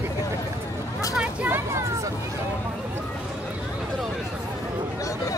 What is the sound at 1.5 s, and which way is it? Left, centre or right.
Hubbub, right.